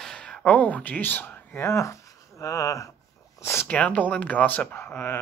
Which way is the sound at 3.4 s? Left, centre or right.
Left.